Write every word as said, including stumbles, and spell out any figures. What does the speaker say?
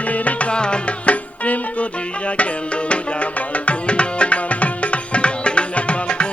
টান, প্রেম করিয়া গেল আমার কুলমান। জানি না প্রাণ।